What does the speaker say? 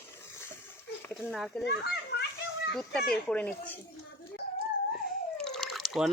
এটা নারকেলের দুধটা বের করে নিচ্ছি।